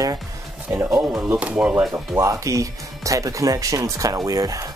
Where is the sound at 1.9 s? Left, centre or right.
Right.